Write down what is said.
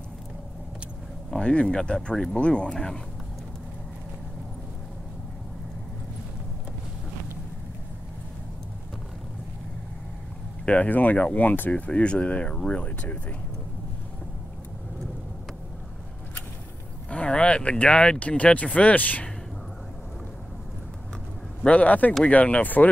Oh, he's even got that pretty blue on him. Yeah, he's only got one tooth, but usually they are really toothy. All right, the guide can catch a fish. Brother, I think we got enough footage.